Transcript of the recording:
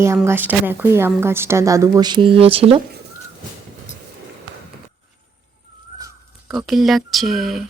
এই আম গাছটা দেখো, এই আম গাছটা দাদু বসিয়ে গিয়েছিল। কোকিল ডাকছে।